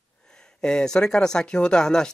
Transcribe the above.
それから先ほど話し